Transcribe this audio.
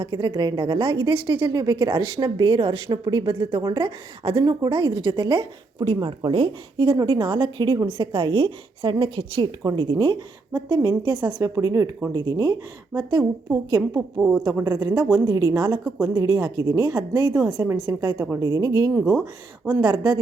ಹಾಕಿದರೆ ಗ್ರೈಂಡ್ ಆಗಲ್ಲ. ಇದೇ ಸ್ಟೇಜಲ್ಲಿ ನೀವು ಬೇಕಿದ್ರೆ ಅರಿಶಿನ ಬೇರು, ಅರಿಶಿನ ಪುಡಿ ಬದಲು ತೊಗೊಂಡ್ರೆ ಅದನ್ನು ಕೂಡ ಇದ್ರ ಜೊತೆಲೇ ಪುಡಿ ಮಾಡ್ಕೊಳ್ಳಿ. ಈಗ ನೋಡಿ, 4 ಹಿಡಿ ಹುಣಸೆಕಾಯಿ ಸಣ್ಣಕ್ಕೆ ಹೆಚ್ಚಿ ಇಟ್ಕೊಂಡಿದ್ದೀನಿ. ಮತ್ತು ಮೆಂತ್ಯ ಸಾಸಿವೆ ಪುಡಿನೂ ಇಟ್ಕೊಂಡಿದ್ದೀನಿ. ಮತ್ತು ಉಪ್ಪು, ಕೆಂಪುಪ್ಪು ತೊಗೊಂಡಿರೋದ್ರಿಂದ 1 ಹಿಡಿ, 4ಕ್ಕೆ 1 ಹಿಡಿ ಹಾಕಿದ್ದೀನಿ. 15 ಹಸಿಮೆಣಸಿನ್ಕಾಯಿ ತೊಗೊಂಡಿದ್ದೀನಿ. ಹಿಂಗು ಒಂದು ಅರ್ಧ.